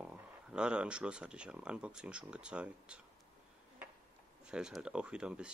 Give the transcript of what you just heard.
Ladeanschluss hatte ich ja im Unboxing schon gezeigt. Fällt halt auch wieder ein bisschen.